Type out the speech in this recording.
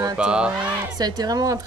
Repas. Terrain. Ça a été vraiment un